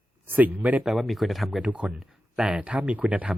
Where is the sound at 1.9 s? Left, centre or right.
Centre.